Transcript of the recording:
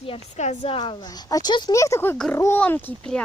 Я сказала. А чё смех такой громкий прям?